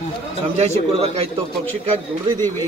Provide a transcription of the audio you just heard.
ಸಮಜಾಯಿಸಿ ಕೊಡಬೇಕಾಯ್ತು. ಪಕ್ಷಕ್ಕಾಗಿ ದುಡಿದಿದ್ದೀವಿ.